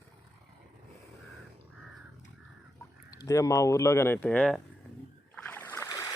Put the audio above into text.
ఇదే మా ఊర్లో కానైతే.